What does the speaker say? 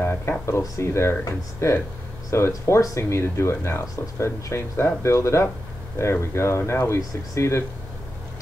capital C there instead. So it's forcing me to do it now. So let's go ahead and change that, build it up. There we go. Now we succeeded.